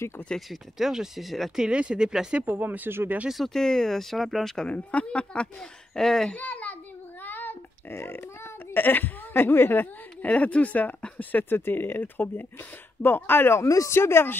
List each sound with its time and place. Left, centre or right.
0.5 s speech: centre
1.7 s speech: centre
2.4 s speech: right
3.4 s speech: centre
4.6 s speech: left
5.9 s speech: centre
6.3 s a sound: left
7.2 s oink: left
7.9 s speech: left
8.7 s speech: left
11.4 s speech: left
13.6 s speech: left